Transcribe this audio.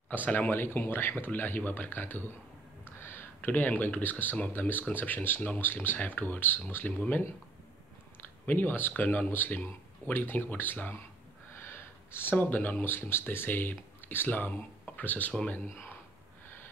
Assalamu alaikum wa rahmatullahi wa barakatuhu. Today I am going to discuss some of the misconceptions non-Muslims have towards Muslim women. When you ask a non-Muslim, what do you think about Islam? Some of the non-Muslims, they say Islam oppresses women.